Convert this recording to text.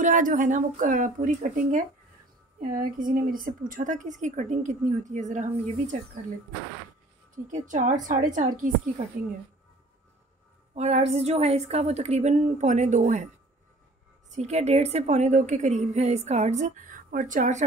पूरा जो है ना वो पूरी कटिंग है। किसी ने मेरे से पूछा था कि इसकी कटिंग कितनी होती है, ज़रा हम ये भी चेक कर लेते हैं। ठीक है, 4 4.5 की इसकी कटिंग है और अर्ज़ जो है इसका वो तकरीबन 1.75 है। ठीक है, 1.5 से 1.75 के करीब है इसका अर्ज़ और 4।